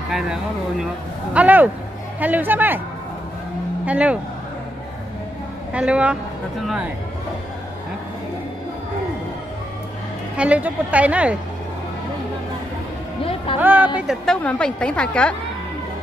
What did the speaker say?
Hello. Hello sao mày? Hello. Hello. Hello cho bút tay nữa. Bây giờ tôi mà bình tĩnh thật cỡ.